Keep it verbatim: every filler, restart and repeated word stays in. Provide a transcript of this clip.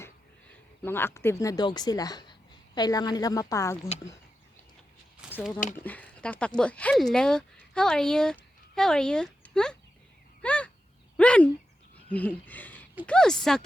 Mga active na dog sila. Kailangan nila mapagod. So, mag tatakbo. Hello! How are you? How are you? Huh? Huh? Run! Go, Saki!